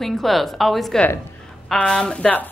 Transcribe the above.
Clean clothes, always good. That